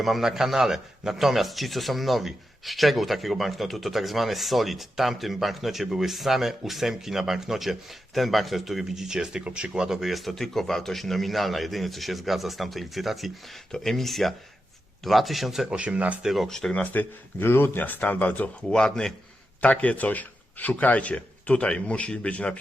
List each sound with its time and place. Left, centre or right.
0.0 s a man's voice: centre
10.1 s a man's voice: centre
13.7 s a man's voice: centre
15.6 s speech: right
16.2 s a man's voice: centre
16.5 s speech: centre
16.7 s speech: left
17.4 s speech: left
17.8 s speech: left
18.7 s speech: centre
19.6 s speech: left